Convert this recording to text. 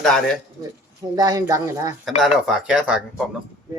ด่าเด้ แฮงด่าแฮงดังอะนะ คันด่าแล้วฝากแชร์ฝากหยังพร้อมเนาะ แม